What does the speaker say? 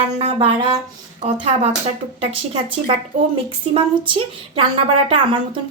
রান্না বাড়া, কথাবার্তা টুকটাক শিখাচ্ছি, but O maximum হচ্ছে রান্না বাড়াটা আমার মতন।